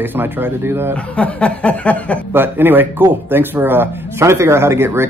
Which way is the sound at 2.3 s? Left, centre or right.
Centre.